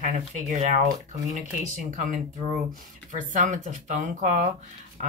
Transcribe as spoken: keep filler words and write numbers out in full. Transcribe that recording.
Kind of figured out, communication coming through. For some, it's a phone call.